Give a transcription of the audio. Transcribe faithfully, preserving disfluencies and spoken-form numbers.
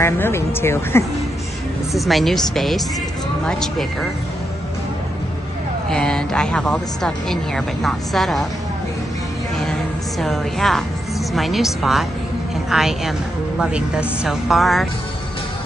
I'm moving to. This is my new space. It's much bigger. And I have all the stuff in here, but not set up. And so, yeah, this is my new spot, and I am loving this so far.